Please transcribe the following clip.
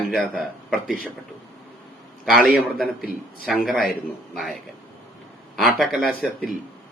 അനുരാധ പ്രത്യക്ഷപ്പെട്ടു. കാളിയമർദ്ദനത്തിൽ ശങ്കറായിരുന്നു നായകൻ. ആട്ടക്കലാശത്തിൽ